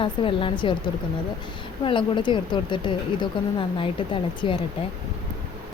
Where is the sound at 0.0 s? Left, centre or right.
Centre.